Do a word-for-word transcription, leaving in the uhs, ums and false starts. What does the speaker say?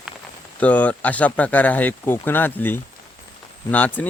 तर अशा प्रकारे आहे कोकणातली नाचणी.